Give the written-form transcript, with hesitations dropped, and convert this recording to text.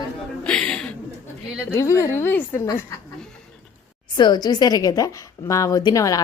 Review ఇస్తున్నారు. So చూసారు కదా, మా వదిన వాళ్ళ.